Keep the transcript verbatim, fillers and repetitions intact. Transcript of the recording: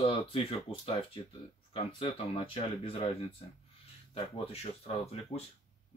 Циферку ставьте в конце, там, в начале, без разницы. Так, вот еще сразу отвлекусь.